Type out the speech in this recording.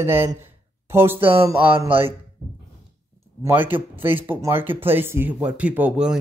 And then post them on like Facebook Marketplace, see what people are willing.